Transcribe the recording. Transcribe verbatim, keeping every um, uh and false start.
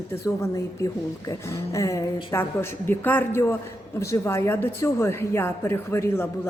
Синтезованої пігулки. Е, Також бікардіо вживаю. А до цього я перехворіла була.